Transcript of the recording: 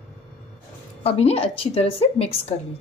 अब इन्हें अच्छी तरह से मिक्स कर लीजिए।